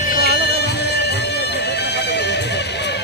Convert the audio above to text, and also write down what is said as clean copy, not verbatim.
તો હાલો guys, અમે પહોંચી ગયા છીએ.